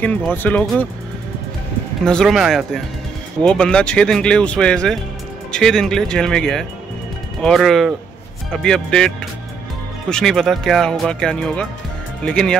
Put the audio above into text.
लेकिन बहुत से लोग नज़रों में आ जाते हैं। वो बंदा 6 दिन के लिए, उस वजह से 6 दिन के लिए जेल में गया है। और अभी अपडेट कुछ नहीं पता क्या होगा क्या नहीं होगा, लेकिन यार।